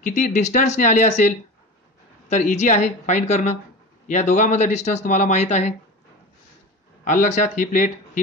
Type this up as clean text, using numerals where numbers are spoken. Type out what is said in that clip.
किती डिस्टन्सने आली असेल? तर इझी आहे फाइंड करणं. या दोघांमधलं डिस्टन्स तुम्हाला माहीत आहे. आलं लक्षात? ही प्लेट, ही.